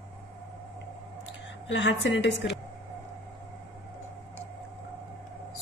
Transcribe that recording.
मला हात सॅनिटाईज कर.